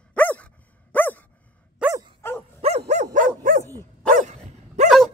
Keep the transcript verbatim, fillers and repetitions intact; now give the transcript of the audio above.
Easy.